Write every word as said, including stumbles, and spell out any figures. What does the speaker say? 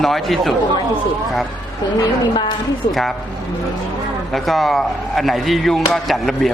น้อยที่สุด น้อยที่สุด ครับ ถึงมีก็มีบางที่สุด ครับ แล้วก็อันไหนที่ยุ่งก็จัดระเบียบ